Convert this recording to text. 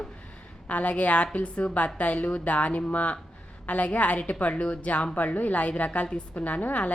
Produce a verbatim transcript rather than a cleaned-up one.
అలాగే యాపిల్స్, బత్తాయిలు, దానిమ్మ, అలాగే అరటిపళ్ళు, జాంపళ్ళు, ఇలా ఐదు రకాలు తీసుకున్నాను. అలాగే.